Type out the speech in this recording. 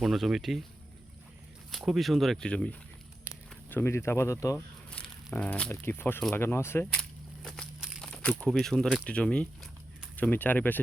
পূর্ণ জমিটি খুবই সুন্দর একটি জমি। জমিটিতে আপাতত আর কি ফসল লাগানো আছে। তো খুবই সুন্দর একটি জমি। জমির চারিপাশে।